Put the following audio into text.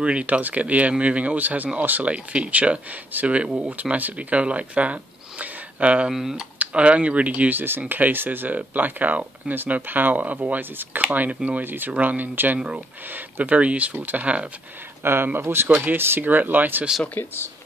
Really does get the air moving. It also has an oscillate feature, so it will automatically go like that. I only really use this in case there's a blackout and there's no power, otherwise it's kind of noisy to run in general, but very useful to have. I've also got here cigarette lighter sockets.